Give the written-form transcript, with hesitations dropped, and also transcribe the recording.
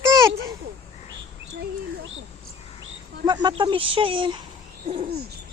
Bakit? Nahihilo ako. Matamis siya eh.